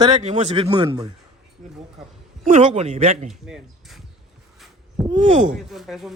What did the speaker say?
แต่แรกนี่มันสิเป็นหมื่นบ่ 16,000ครับ 16,000บ่นี่แบ็คนี่ แม่น อู้ ส่วนไปส่วน